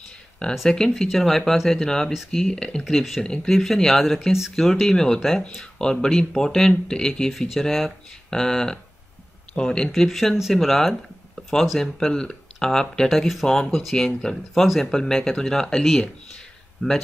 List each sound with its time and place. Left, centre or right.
0.7 s speech: centre
2.8 s speech: centre
9.9 s speech: centre
11.8 s speech: centre
15.8 s speech: centre
16.8 s speech: centre